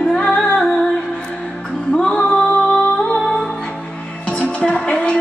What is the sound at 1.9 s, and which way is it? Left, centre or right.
Music, centre.